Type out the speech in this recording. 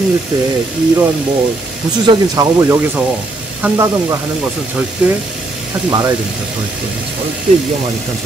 때 이런 뭐 부수적인 작업을 여기서 한다던가 하는 것은 절대 하지 말아야 됩니다. 절대 절대 위험하니까.